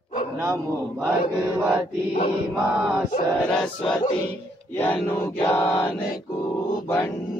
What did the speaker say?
नमो भगवती माँ सरस्वती यनु ज्ञान को।